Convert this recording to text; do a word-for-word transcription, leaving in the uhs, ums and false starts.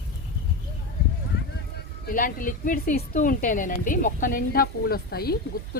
ఇలాంటి లిక్విడ్స్ ఇస్తూ ఉంటేనేనండి మొక్క నిండా పూలు వస్తాయి, గుత్తులు.